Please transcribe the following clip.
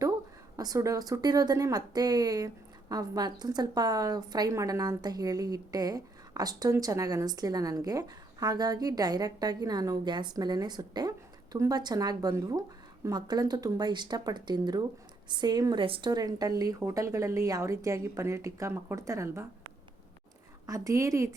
ಸುಟ್ಟಿರೋದನ್ನೇ ಮತ್ತೆ ಮತ್ತೊಂದು ಸ್ವಲ್ಪ ಫ್ರೈ ಮಾಡೋಣ ಅಂತ ಹೇಳಿ ಇಟ್ಟೆ. ಅಷ್ಟೊಂದು ಚೆನ್ನಾಗಿ ಅನ್ನಿಸ್ಲಿಲ್ಲ ನನಗೆ. ಹಾಗಾಗಿ ಡೈರೆಕ್ಟಾಗಿ ನಾನು ಗ್ಯಾಸ್ ಮೇಲೇ ಸುಟ್ಟೆ. ತುಂಬ ಚೆನ್ನಾಗಿ ಬಂದವು. ಮಕ್ಕಳಂತೂ ತುಂಬ ಇಷ್ಟಪಟ್ಟು ತಿಂದರು. ಸೇಮ್ ರೆಸ್ಟೋರೆಂಟಲ್ಲಿ, ಹೋಟೆಲ್ಗಳಲ್ಲಿ ಯಾವ ರೀತಿಯಾಗಿ ಪನ್ನೀರ್ ಟಿಕ್ಕಾ ಕೊಡ್ತಾರಲ್ವ, ಅದೇ ರೀತಿ.